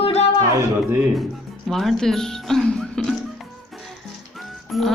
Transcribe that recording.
Burada var. Hayır, o değil. Vardır.